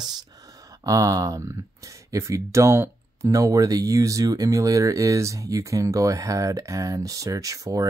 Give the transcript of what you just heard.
If you don't know where the Yuzu emulator is, you can go ahead and search for